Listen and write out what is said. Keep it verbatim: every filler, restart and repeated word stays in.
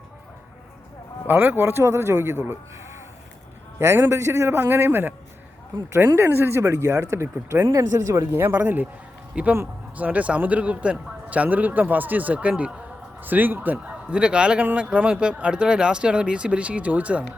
വളരെ കുറച്ച് മാത്രമേ ചോദിക്കത്തുള്ളൂ. ഏതെങ്കിലും പരീക്ഷയിൽ ചിലപ്പോൾ അങ്ങനെയും വരാം. അപ്പം ട്രെൻഡ് അനുസരിച്ച് പഠിക്കുക. അടുത്ത ടിപ്പ്, ട്രെൻഡ് അനുസരിച്ച് പഠിക്കുക. ഞാൻ പറഞ്ഞില്ലേ, ഇപ്പം മറ്റേ സമുദ്രഗുപ്തൻ, ചന്ദ്രഗുപ്തൻ ഫസ്റ്റ്, സെക്കൻഡ്, ശ്രീഗുപ്തൻ, ഇതിന്റെ കാലഗണന ക്രമം ഇപ്പം അടുത്തിടെ ലാസ്റ്റ് നടന്ന P S C പരീക്ഷയ്ക്ക് ചോദിച്ചതാണ്.